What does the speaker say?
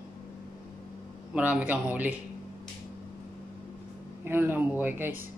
Marami kang huli. Ganun lang ang buhay, guys.